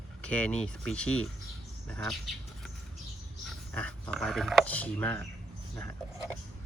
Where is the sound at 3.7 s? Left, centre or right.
Centre.